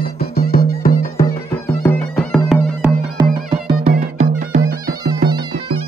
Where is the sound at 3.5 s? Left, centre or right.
Centre.